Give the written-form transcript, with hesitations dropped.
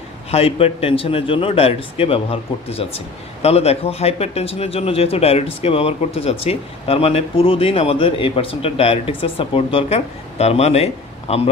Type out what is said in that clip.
Hyper টেনশনের জন্য ডায়ুরেটিক্সকে ব্যবহার করতে চাচ্ছি। তাহলে দেখো, হাইপার টেনশনের জন্য যেহেতু ডায়ুরেটিক্সকে ব্যবহার করতে চাচ্ছি, তার মানে পুরো দিন আমাদের এই পার্সনটার ডায়ুরেটিক্সের সাপোর্ট দরকার। তার মানে আমরা